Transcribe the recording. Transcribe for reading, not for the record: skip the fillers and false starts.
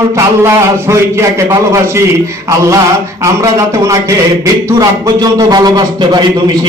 আল্লাহ শহীদ জিয়াকে ভালোবাসি, আল্লাহ আমরা যাতে ওনাকে মৃত্যুর আগ পর্যন্ত ভালোবাসতে পারি তুমি।